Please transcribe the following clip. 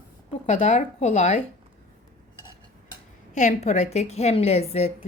Bu kadar kolay. Hem pratik hem lezzetli.